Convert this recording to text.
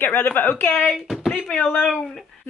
Get rid of it, okay? Leave me alone.